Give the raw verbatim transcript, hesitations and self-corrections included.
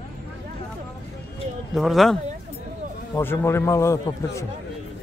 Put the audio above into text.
Dobar dan. Možemo li malo da popričamo?